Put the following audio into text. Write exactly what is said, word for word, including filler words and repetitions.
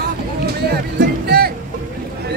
මේ ඇවිල්ලා ඉන්නේ.